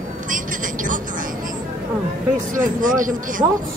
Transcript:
Please present your authorizing. Oh, please select ride and what?